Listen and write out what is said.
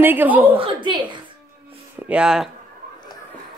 In één keer vloggen. Ogen dicht. Ja.